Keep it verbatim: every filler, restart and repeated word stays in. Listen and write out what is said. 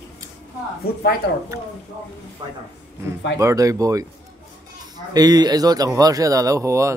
Food fighter. Fighter. Birthday boy. Ei Aizawl tlangval hriat ah lo haw a.